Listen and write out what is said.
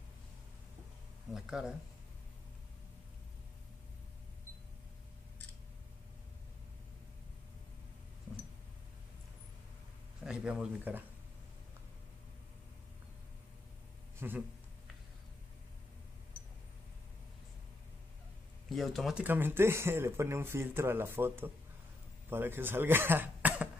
La cara. Ahí veamos mi cara. Y automáticamente le pone un filtro a la foto para que salga.